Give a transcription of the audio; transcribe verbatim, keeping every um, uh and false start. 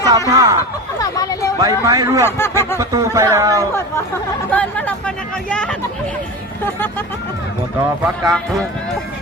สามห้า ใบไม้ร่วงเป็นประตูไปแล้ว เดินมารับกันนะเขาย่าน บอต่อพักกลางทุ่ง